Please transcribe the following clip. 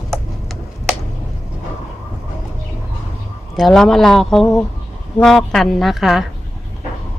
เดี๋ยวเรามารอเขา งอกกันนะคะ